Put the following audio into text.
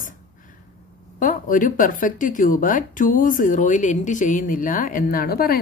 അപ്പോൾ ഒരു perfect cube 2 0യിൽ end ചെയ്യുന്നില്ല എന്നാണ് പറയുന്നത്.